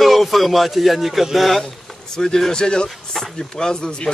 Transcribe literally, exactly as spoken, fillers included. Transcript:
Другом формате я никогда свой день рождения с- не праздную с.